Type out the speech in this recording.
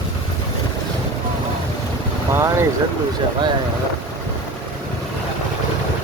પાણી જેટલું છે ભાઈ અહીંયા.